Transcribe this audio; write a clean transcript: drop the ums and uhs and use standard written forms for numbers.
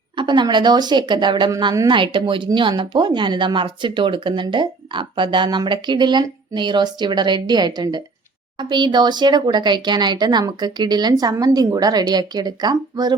അപ്പം നമ്മുടെ ദോശയൊക്കെ അവിടെ നന്നായിട്ട് മൊരിഞ്ഞു വന്നപ്പോൾ ഞാനിതാ മറിച്ചിട്ട് കൊടുക്കുന്നുണ്ട്. അപ്പം അതാ നമ്മുടെ കിടിലൻ നെയ് റോസ്റ്റ് ഇവിടെ റെഡി ആയിട്ടുണ്ട്. അപ്പോൾ ഈ ദോശയുടെ കൂടെ കഴിക്കാനായിട്ട് നമുക്ക് കിടിലൻ ചമ്മന്തിയും കൂടെ റെഡിയാക്കി എടുക്കാം. വെറും